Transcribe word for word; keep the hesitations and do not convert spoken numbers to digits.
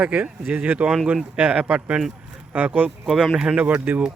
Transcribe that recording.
থাকে যে যেহেতু অনগোয়িং অ্যাপার্টমেন্ট, কবে আমরা হ্যান্ড ওভার দিব।